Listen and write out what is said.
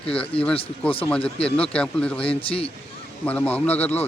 Events కోసం అని చెప్పి ఎన్నో క్యాంపులు నిర్వహించి మన మహబూబ్నగర్లో.